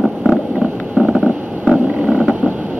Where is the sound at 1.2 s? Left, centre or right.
Centre.